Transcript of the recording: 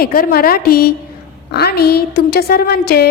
Maker Marathi आणि तुमच्या सर्वांचे.